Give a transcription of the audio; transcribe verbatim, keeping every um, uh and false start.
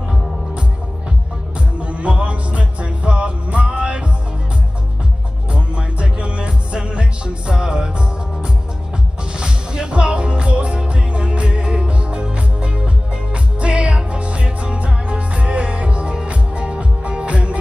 Wenn du morgens mit den Farben malst und mein Decke mit dem Lächeln zahlst. Wir brauchen große Dinge nicht. Die Antwort steht in deinem Gesicht. Wenn du